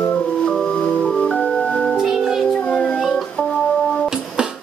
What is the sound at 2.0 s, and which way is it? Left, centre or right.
Music, centre.